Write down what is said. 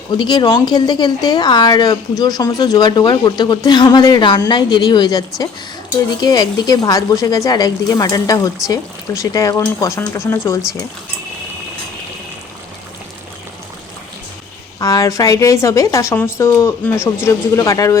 ওদিকে রং খেলতে খেলতে আর পুজোর সমস্ত জোগাড় টোগাড় করতে করতে আমাদের রান্নাই দেরি হয়ে যাচ্ছে। তো এদিকে একদিকে ভাত বসে গেছে আর একদিকে মাটনটা হচ্ছে, তো সেটা এখন কষানো টষানো চলছে। আর ফ্রাইড রাইস হবে, তার সমস্ত সবজি টবজিগুলো কাটা রয়েছে।